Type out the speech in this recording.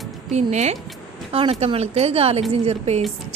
പിന്നെ ഉണക്കമുളക്, garlic ginger paste.